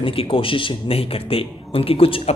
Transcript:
की कोशिश नहीं करते। उनकी कुछ।